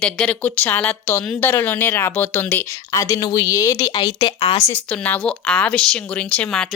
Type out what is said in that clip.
దగ్గరకు చాలా తొందరలోనే రాబోతుంది. అది నువ్వు ఏది అయితే ఆశిస్తున్నావో ఆ విషయం గురించే.